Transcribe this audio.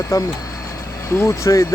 Там лучше йде.